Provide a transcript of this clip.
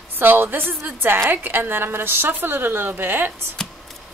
So this is the deck, and then I'm going to shuffle it a little bit.